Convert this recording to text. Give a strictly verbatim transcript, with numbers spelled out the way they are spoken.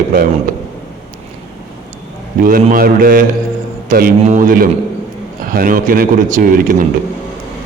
അഭിപ്രായമുണ്ട്. ജൂതന്മാരുടെ തൽമൂദിലും ഹനോക്കിനെ കുറിച്ച് വിവരിക്കുന്നുണ്ട്.